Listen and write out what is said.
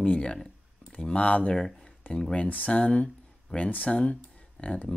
Tem mother, tem grandson, grandson, né? Tem.